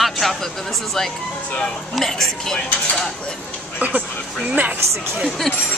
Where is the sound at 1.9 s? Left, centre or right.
Centre.